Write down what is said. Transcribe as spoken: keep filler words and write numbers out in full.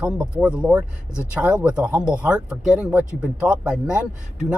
Come before the Lord as a child with a humble heart, forgetting what you've been taught by men. Do not